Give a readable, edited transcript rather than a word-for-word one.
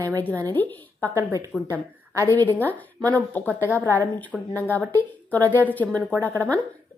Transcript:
నైవేద్యం అనేది పక్కన పెట్టుకుంటాం. అదేవిధంగా మనం కొత్తగా ప్రారంభించుకుంటున్నాం కాబట్టి కులదేవత చెంబును కూడా అక్కడ మనం